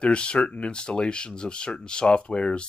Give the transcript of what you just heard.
There's certain installations of certain softwares.